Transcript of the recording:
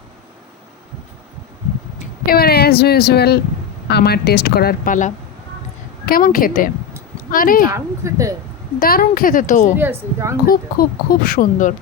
এবারে as usual আমার test করার পালা। কেমন খেতে? আরে দারুণ খেতে, দারুণ খেতে তো, খুব খুব খুব সুন্দর।